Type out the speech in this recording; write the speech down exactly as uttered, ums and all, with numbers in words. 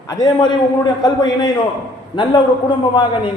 அதே மாதிரி உங்களுடைய கல்வை இணையணும், நல்ல ஒரு குடும்பமாக நீங்கள்.